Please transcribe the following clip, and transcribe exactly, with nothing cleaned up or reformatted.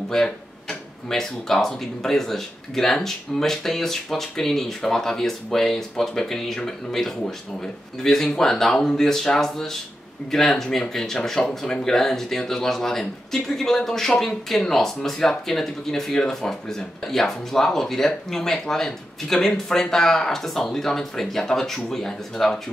Bué comércio local, são tipo empresas grandes, mas que têm esses spots pequenininhos, porque a malta via-se bué em spots bem pequenininhos no, no meio de ruas, estão a ver? De vez em quando há um desses Asdas grandes mesmo, que a gente chama shopping, que são mesmo grandes e tem outras lojas lá dentro. Tipo o equivalente a um shopping pequeno nosso, numa cidade pequena, tipo aqui na Figueira da Foz, por exemplo. E yeah, fomos lá, logo direto, tinha um Mac lá dentro. Fica mesmo de frente à, à estação, literalmente de frente. E yeah, estava de chuva, e yeah, ainda cima estava de chuva.